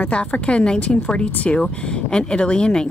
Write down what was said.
North Africa in 1942 and Italy in